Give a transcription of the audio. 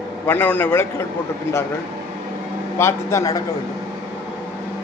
வண்ண வண்ண விளக்குகள் போட்டிருக்கின்றார்கள். பார்த்து தான் நடக்க வேண்டும்.